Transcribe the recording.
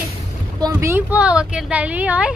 Pombinho voa, aquele dali, olha.